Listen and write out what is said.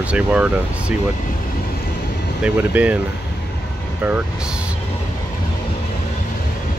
They were to see what they would have been. Barracks.